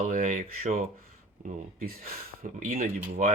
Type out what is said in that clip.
Але якщо, ну, іноді буває.